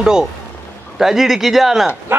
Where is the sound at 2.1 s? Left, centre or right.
Right.